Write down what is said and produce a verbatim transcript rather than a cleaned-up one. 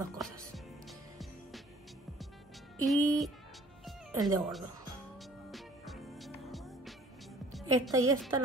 Dos cosas. Y el de gordo. Esta y esta.